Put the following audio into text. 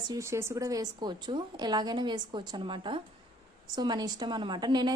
Use చేసి కూడా వేసుకోవచ్చు, ఎలాగైనా వేసుకోవచ్చు అనమాట. సో మన ఇష్టం అనమాట. నేనైతే.